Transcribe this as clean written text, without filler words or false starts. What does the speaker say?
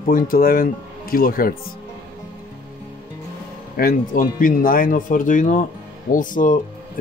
.11 kHz. And on pin 9 of Arduino also